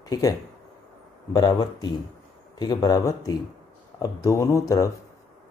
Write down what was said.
ठीक है, बराबर 3, ठीक है, बराबर 3। अब दोनों तरफ।